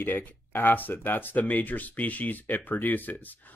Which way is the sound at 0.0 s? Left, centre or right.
Left.